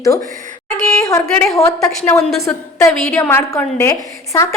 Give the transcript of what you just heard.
ಹಾಗೆ ಹೊರಗಡೆ ಹೋದ ತಕ್ಷಣ ಒಂದು ಸುತ್ತ ವಿಡಿಯೋ ಮಾಡಿಕೊಂಡೆ. ಸಾಕಷ್ಟು.